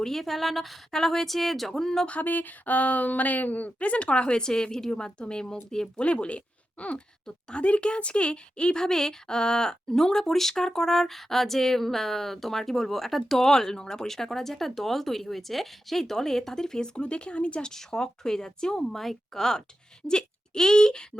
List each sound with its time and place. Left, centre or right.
0.0 s a woman's voice: centre
2.0 s speech: left; by 5.9 s centre
6.0 s speech: left
17.7 s speech: centre